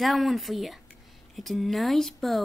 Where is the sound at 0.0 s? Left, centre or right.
Centre.